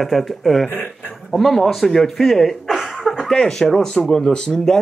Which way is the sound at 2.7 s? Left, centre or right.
Centre.